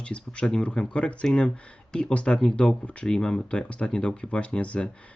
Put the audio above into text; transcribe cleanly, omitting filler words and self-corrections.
Z poprzednim ruchem korekcyjnym i ostatnich dołków, czyli mamy tutaj ostatnie dołki właśnie z